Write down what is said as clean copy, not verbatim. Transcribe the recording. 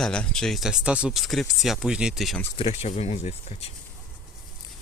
Cele, czyli te 100 subskrypcji, a później 1000, które chciałbym uzyskać.